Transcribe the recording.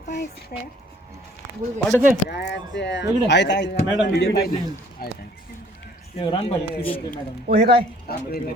पाटील साहेब, इकडे. आहेत, आहेत. मॅडम, PDF दे. आहेत, आहेत. ते रानभाजी PDF दे मॅडम. ओ, हे काय?